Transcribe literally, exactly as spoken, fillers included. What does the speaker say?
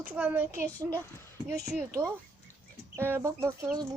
Merkezinde yaşıyordu. Ee, bak bakalım.